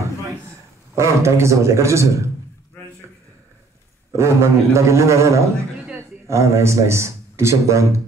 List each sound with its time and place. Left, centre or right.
0.9 s a man's voice: right
4.1 s a man's voice: right